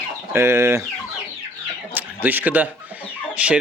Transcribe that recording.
Dışkıda.